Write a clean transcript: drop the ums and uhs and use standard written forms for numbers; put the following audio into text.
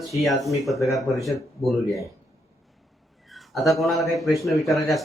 ही आज मी पत्रकार परिषद बोलवली आहे. आता कोणाला काही प्रश्न विचारायचे?